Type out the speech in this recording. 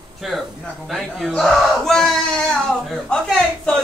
Terrible. You're not gonna Thank you. Wow. Terrible. Okay, so.